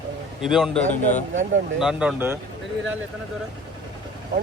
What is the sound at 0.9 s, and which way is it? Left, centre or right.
Speech, left.